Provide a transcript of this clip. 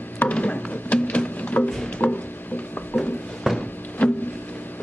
Come on.